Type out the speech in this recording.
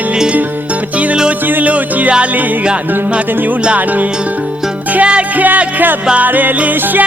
လေမကြည့်သလိုကြည့်သလိုကြည်တာလေးကမြန်မာတစ်မျိုးလာနေခက်ခက်ခက်ပါတယ်လေရှ။